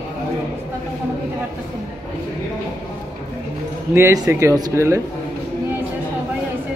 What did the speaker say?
অবস্থা তো কোনো কইতে পারতেছি না। নিয়ে এসছে কে হসপিটালে? নিয়ে এসে সবাই আইসে।